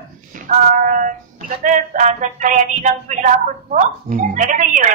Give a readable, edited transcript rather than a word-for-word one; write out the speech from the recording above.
Dia kata saya ada hilang duit lah apa semua. Dia kata ya.